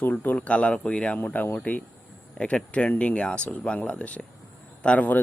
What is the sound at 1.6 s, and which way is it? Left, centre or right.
Speech, left.